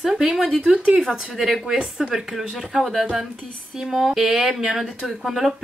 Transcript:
Primo di tutti vi faccio vedere questo perché lo cercavo da tantissimo e mi hanno detto che quando l'ho